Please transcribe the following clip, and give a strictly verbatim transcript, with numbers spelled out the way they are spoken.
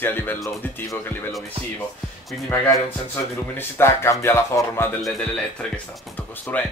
Sia a livello uditivo che a livello visivo. Quindi magari un sensore di luminosità cambia la forma delle, delle lettere che sta appunto costruendo.